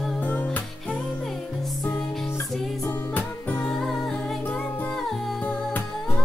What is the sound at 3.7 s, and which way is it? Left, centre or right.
Music, centre.